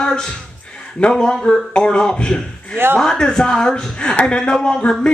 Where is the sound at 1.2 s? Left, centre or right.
Centre.